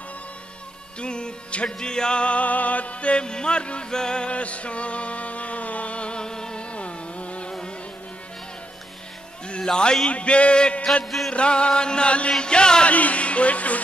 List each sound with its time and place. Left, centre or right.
0.9 s music: left
1.8 s music: left
2.2 s music: left
3.3 s music: left
4.3 s music: left
9.6 s a man's voice: left
10.0 s music: left
12.8 s speech: left